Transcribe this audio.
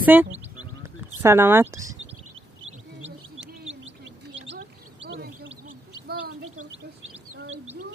سلامت باشی.